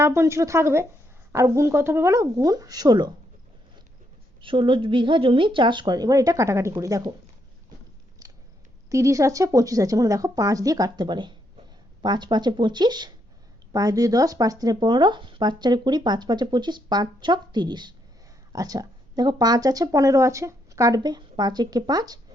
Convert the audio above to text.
ছিল থাকবে, আর গুণ কত হবে বলো? গুণ 16, 16 বিঘা জমি চাষ করে। এবার এটা কাটাকাটি করি, দেখো 30 আছে 25 আছে, মানে দেখো 5 দিয়ে কাটতে পারে, 5 5 25, 5 2 10, 5 3 15, 5 4 20, 5 5 25, 5 6 30। আচ্ছা দেখো 5 আছে 15 আছে, কাটবে, 5 1 5।